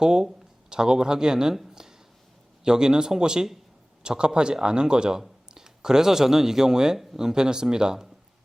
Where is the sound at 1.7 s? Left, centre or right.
Centre.